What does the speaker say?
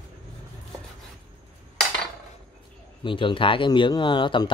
Mình thường thái cái miếng nó tầm.